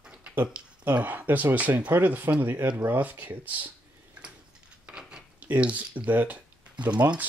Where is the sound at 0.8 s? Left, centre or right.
Right.